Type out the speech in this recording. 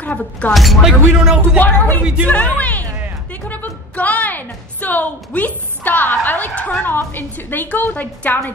Could have a gun. Like, we don't know who they are. What are we doing? Yeah. They could have a gun. So we stop. I like turn off into, they go like down a